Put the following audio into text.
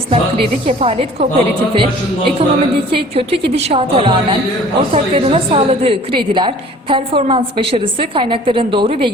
Esnaf Kredi Kefalet Kooperatifi ekonomideki kötü gidişata rağmen ortaklarına sağladığı krediler, performans başarısı, kaynakların doğru ve